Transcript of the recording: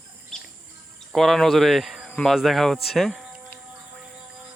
কড়া নজরে মাছ দেখা হচ্ছে।